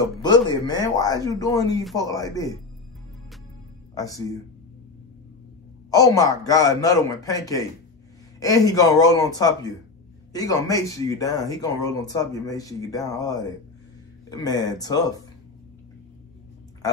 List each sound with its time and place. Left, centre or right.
0.2 s speech: centre
3.9 s speech: centre
5.9 s speech: centre